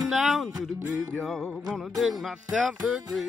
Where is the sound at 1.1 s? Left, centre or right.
Centre.